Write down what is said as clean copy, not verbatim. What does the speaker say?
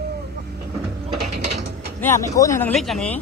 Anai, mẹ cô anai năng lĭč anai.